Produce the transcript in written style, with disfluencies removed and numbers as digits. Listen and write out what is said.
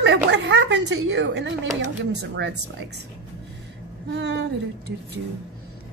What happened to you? And then maybe I'll give him some red spikes.